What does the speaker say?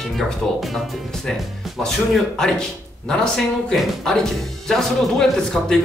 金額となってるんですね。収入ありき、7000億円ありきで、じゃあそれをどうやって使っていく。